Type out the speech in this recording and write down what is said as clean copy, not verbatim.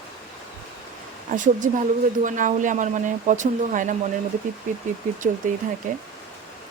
আর সবজি ভালোভাবে ধোয়া না হলে আমার মানে পছন্দ হয় না, মনের মধ্যে পিত পিত পিত পিত চলতেই থাকে।